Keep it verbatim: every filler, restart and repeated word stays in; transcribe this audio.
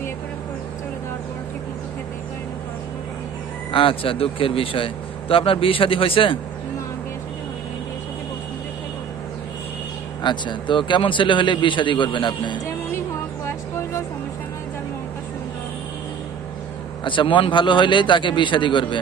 বিয়ে করে চলে যাওয়ার পর ঠিক মতো খেতেই পারি না, পড়াশোনা করি না। আচ্ছা, দুঃখের বিষয়। তো আপনার বিয়ে শাদী হয়েছে? না, বিয়ে শাদী হয়নি। বিয়ে শাদী বসুন দেখে করতে। আচ্ছা, তো কেমন ছেলে হলে বিয়ে শাদী করবেন আপনি? যেমনই হোক, বয়স্ক হইলেও সমস্যা নয়, যার মনটা সুন্দর। আচ্ছা, মন ভালো হইলেই তাকে বিয়ে শাদী করবেন।